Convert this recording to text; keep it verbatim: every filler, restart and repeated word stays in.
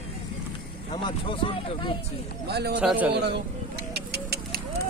આમાં છ સો લીટર દૂધ છે. છ સો લીટર.